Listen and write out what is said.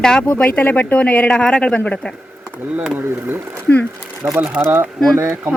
ಡಾಬು, ಬೈತಲೆ but, ಎರಡು ಹಾರಗಳು ಬಂದ್ಬಿಡುತ್ತೆ. ಎಲ್ಲ ನೋಡಿ ಇರಲಿ. ಡಬಲ್ ಹಾರ, ಓಲೆ.